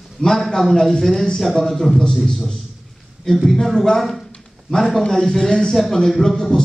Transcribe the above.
Marca una diferencia con otros procesos. En primer lugar, marca una diferencia con el bloque opositor.